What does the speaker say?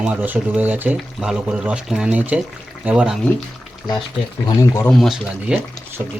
আমার রসে ডুবে গেছে, ভালো করে রস টেনে নিয়েছে। এবার আমি লাস্টে একটুখানি গরম মশলা দিয়ে সবজি।